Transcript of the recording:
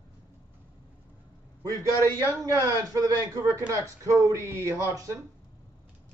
We've got a Young Guns for the Vancouver Canucks, Cody Hodgson.